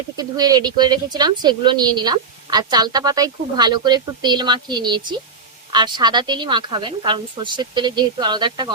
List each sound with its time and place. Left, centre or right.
0.2 s speech: centre